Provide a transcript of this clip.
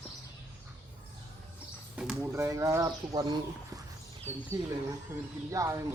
สมบูรณ์แรงแล้วครับทุกวันนี้ เต็มที่เลยนะคืนกินหญ้าไม่หมด